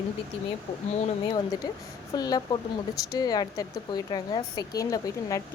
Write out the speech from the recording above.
ரெண்டுத்தையுமே மூணுமே வந்துட்டு ஃபுல்லாக போட்டு முடிச்சுட்டு அடுத்தடுத்து போயிடுறாங்க. செகண்டில் போயிட்டு நட்.